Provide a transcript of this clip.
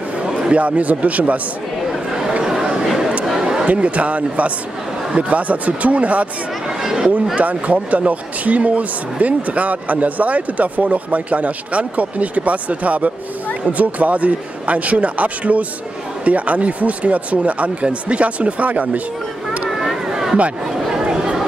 Wir haben hier so ein bisschen was hingetan, was mit Wasser zu tun hat. Und dann kommt da noch Timos Windrad an der Seite, davor noch mein kleiner Strandkorb, den ich gebastelt habe. Und so quasi ein schöner Abschluss, der an die Fußgängerzone angrenzt. Micha, hast du eine Frage an mich? Nein.